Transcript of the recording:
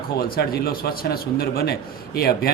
આખો વલસાડ જિલ્લો સ્વચ્છ અને સુંદર બને એ અભિયાન.